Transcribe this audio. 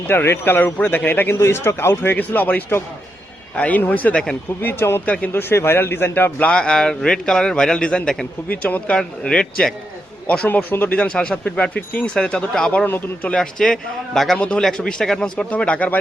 Red colour উপরে দেখেন, এটা কিন্তু স্টক আউট হয়ে গেছিল, আবার স্টক ইন হয়েছে। দেখেন খুবই চমৎকার কিন্তু সেই ভাইরাল ডিজাইনটা, রেড কালারের ভাইরাল ডিজাইন। দেখেন খুবই চমৎকার রেড চেক, অসম্ভব সুন্দর design, 7.5 feet by 8 feet king সাইজের চাদরটা আবারও নতুন চলে আসছে। ঢাকার মধ্যে হলে 120 টাকা অ্যাডভান্স করতে হবে, ঢাকার বাইরে।